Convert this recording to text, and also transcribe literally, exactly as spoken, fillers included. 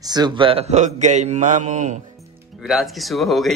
सुबह हो गई मामू, विराज की सुबह हो गई।